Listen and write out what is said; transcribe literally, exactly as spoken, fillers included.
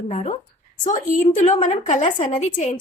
So ఇందులో మనం colours అనేది చేంజ్.